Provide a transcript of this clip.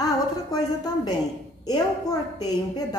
Ah, outra coisa também, eu cortei um pedaço.